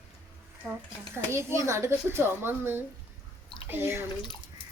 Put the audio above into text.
കൈയൊക്കെ ഈ നടുക്കൊക്കെ ചുമന്ന് ആണ്.